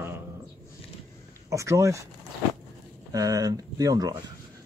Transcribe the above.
Off drive and the on drive.